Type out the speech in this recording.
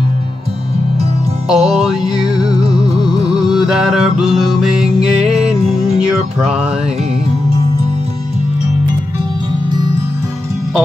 All you that are blooming in your prime.